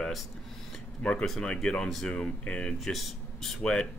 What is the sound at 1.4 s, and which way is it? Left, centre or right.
Speech, centre.